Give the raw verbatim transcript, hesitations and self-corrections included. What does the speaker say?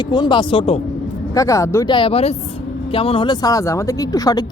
কোন বা ছোট। কাকা, দুইটা অ্যাভারেজ কেমন হলে ছাড়া যায়, আমাদেরকে একটু সঠিক।